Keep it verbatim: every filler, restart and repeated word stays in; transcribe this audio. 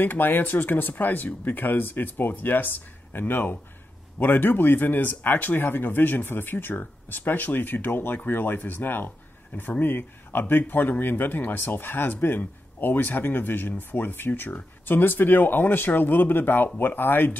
Think my answer is gonna surprise you because it's both yes and no. What I do believe in is actually having a vision for the future, especially if you don't like where your life is now. And for me, a big part of reinventing myself has been always having a vision for the future. So in this video, I wanna share a little bit about what I do.